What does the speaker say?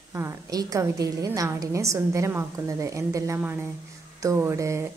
ഈ കവിതയിൽ നാടിനെ സുന്ദരമാക്കുന്നത് എന്തെല്ലാമാണ്? തോട്.